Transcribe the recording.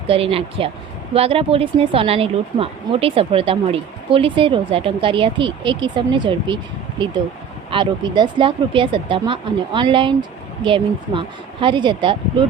કરી નાખ્યા. વાગરા પોલીસને સોનાની લૂંટમાં મોટી સફળતા મળી. પોલીસે રોઝા ટંકારિયાથી એક ઇસમને ઝડપી લીધો. આરોપી 10 લાખ રૂપિયા સટ્ટામાં અને ઓનલાઈન ગેમિંગ્સમાં હારી જતા લૂંટ.